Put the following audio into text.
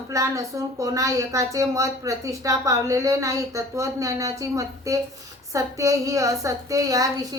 संपला नसून कोणा एकाचे मत प्रतिष्ठा पावलेले नाही. तत्त्वज्ञानाची मते सत्य की असत्य याविषयी.